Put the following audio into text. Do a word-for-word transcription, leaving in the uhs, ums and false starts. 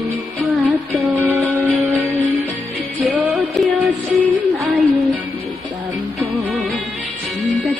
法度，招著心爱的查埔，穿甲。